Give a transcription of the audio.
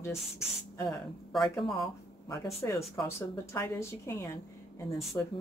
Just break them off. Like I said, as close to the potato as you can, and then slip them.